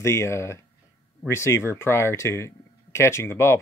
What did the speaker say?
The receiver prior to catching the ball.